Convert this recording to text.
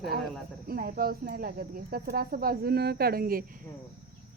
लागला तर. नाही, पाऊस नाही लागत. घे कचरा असं बाजून काढून घे.